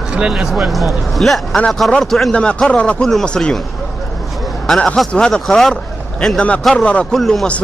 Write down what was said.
خلال الأسبوع الماضي؟ لا، أنا قررت عندما قرر كل المصريون. أنا أخذت هذا القرار عندما قرر كل مصري.